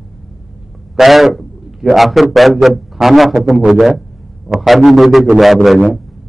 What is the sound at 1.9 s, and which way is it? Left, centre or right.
A man's voice, centre.